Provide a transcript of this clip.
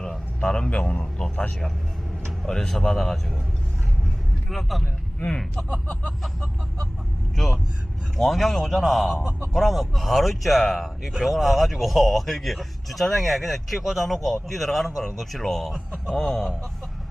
다른 병원으로 또 다시 갑니다. 의뢰서 받아가지고. 그렇다며. 응. 저 공황장애 오잖아. 그러면 바로 있지. 이 병원 와가지고 여기 주차장에 그냥 키 꽂아놓고 뛰 들어가는 거야, 응급실로. 어.